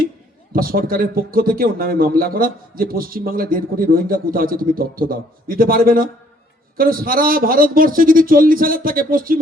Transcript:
বা সরকারের পক্ষ থেকে ওর নামে মামলা করা যে পশ্চিমবাংলায় 1.5 কোটি রোহিঙ্গা কোথায় আছে তুমি তথ্য দাও, দিতে পারবে না। কারণ সারা ভারতবর্ষে যদি 40,000 থাকে, পশ্চিম